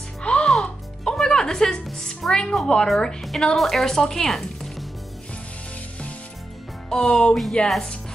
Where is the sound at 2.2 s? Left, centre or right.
Centre.